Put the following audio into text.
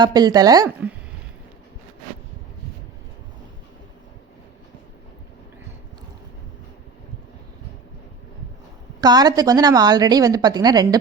கருவேப்பில் தழை, காரத்துக்கு வந்து நம்ம ஆல்ரெடி வந்து பார்த்திங்கன்னா 2